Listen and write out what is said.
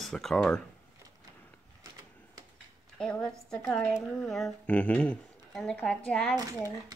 The car. It lifts the car in here. Mm-hmm. And the car drives in.